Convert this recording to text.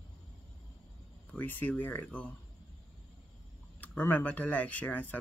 We see where it go. Remember to like, share, and subscribe.